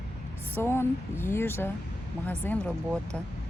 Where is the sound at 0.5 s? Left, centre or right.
Centre.